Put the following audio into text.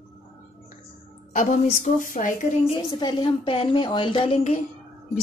अब हम इसको फ्राई करेंगे। सबसे पहले हम पैन में ऑयल डालेंगे।